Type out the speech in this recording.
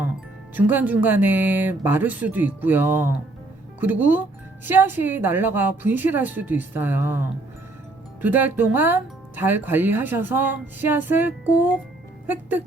중간중간에 마를 수도 있고요. 그리고 씨앗이 날라가 분실할 수도 있어요. 2달 동안 잘 관리하셔서 씨앗을 꼭 획득.